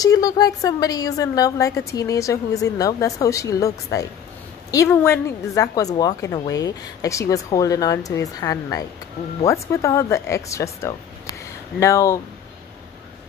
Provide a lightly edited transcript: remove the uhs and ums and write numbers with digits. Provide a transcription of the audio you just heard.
She looked like somebody who's in love, like a teenager who is in love. That's how she looks like. Even when Zach was walking away, like she was holding on to his hand, like, what's with all the extra stuff? Now,